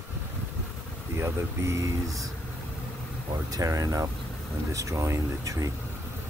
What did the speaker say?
The other bees are tearing up and destroying the tree.